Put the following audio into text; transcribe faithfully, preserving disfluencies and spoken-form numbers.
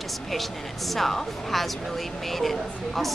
Participation in itself has really made it also.